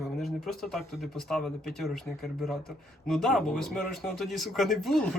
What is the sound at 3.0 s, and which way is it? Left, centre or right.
Speech, centre.